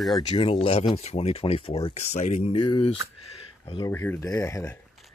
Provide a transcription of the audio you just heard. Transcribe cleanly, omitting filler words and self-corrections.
We are June 11th, 2024. Exciting news. I was over here today. I had a